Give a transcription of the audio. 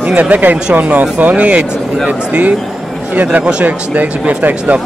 Είναι 10 inch οθόνη HD 1366 x 768.